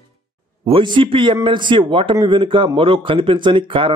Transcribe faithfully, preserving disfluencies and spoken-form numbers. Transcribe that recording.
YCP MLC ఓటమి వెనుక మరో కనిపించని కారణం.